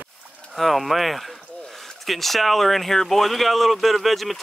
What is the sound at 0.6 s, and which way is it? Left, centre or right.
Speech, centre.